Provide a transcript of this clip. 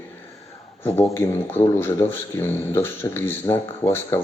W ubogim królu żydowskim dostrzegli znak łaskawości.